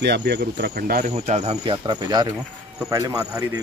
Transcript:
इसलिए आप भी अगर उत्तराखंड आ रहे हो, चार धाम की यात्रा पे जा रहे हो, तो पहले माँ धारी देवी।